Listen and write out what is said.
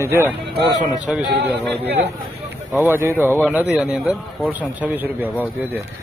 છે. 1626 રૂપિયા ભાવ થયો છે. હવા જોઈએ તો હવા નથી આની અંદર. 1626 રૂપિયા ભાવ થયો છે.